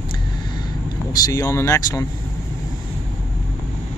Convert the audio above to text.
We'll see you on the next one.